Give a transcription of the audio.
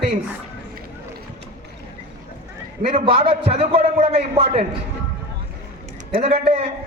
Teams. మీరు బాగా చదువుకోవడం కూడా ఇంపార్టెంట్. ఎందుకంటే